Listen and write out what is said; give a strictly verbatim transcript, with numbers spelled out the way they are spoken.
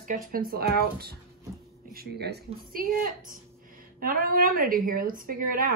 Sketch pencil out. Make sure you guys can see it. Now I don't know what I'm gonna do here. Let's figure it out.